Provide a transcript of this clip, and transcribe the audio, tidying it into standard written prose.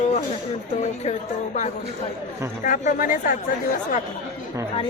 हिंडतो, खेळतो, बागडतो, त्याप्रमाणेच आजचा दिवस वाटला आणि.